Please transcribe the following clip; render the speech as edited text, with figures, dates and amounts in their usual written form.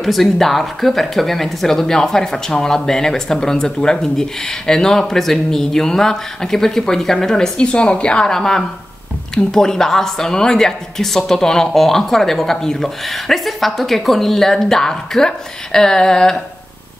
Preso il dark perché ovviamente se lo dobbiamo fare facciamola bene questa abbronzatura, quindi non ho preso il medium, anche perché poi di carnagione sì sono chiara ma un po' olivastra, non ho idea di che sottotono ho, ancora devo capirlo. Resta il fatto che con il dark